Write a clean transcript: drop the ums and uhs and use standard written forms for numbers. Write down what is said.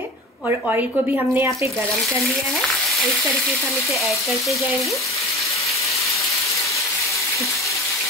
और ऑयल को भी हमने यहाँ पे गरम कर लिया है। इस तरीके से हम इसे ऐड करते जाएंगे।